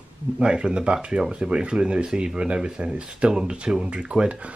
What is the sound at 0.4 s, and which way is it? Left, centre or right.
Speech, centre.